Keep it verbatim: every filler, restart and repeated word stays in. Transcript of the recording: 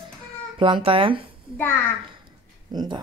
Planta aia? Da. Da.